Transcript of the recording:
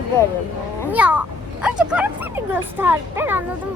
Bölümü. Ya önce karakteri göster. Ben anladım.